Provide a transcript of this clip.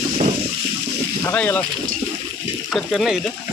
हा काय गेला असेल? शेतकरी नाही इथं.